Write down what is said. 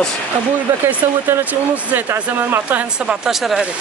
أبوي بكى يسوي 3.5 زيت على زمان ما اعطاهن 17 عرق.